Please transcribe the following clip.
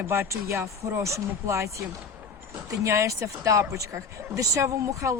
Бачив я в хорошому платі. Тиняєшся в тапочках, в дешевому халаті.